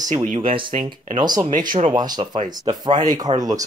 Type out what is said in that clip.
See what you guys think. And also make sure to watch the fights. The Friday card looks